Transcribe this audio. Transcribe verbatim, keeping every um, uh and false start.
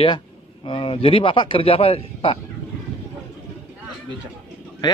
Ya. Uh, jadi Bapak kerja apa, Pak? Becak. Ya.